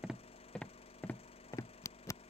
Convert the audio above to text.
(no speech)